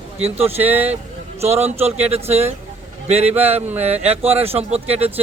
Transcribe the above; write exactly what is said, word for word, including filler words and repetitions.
কিন্তু সে চর অঞ্চল কেটেছে, বেরিবা একরের সম্পদ কেটেছে।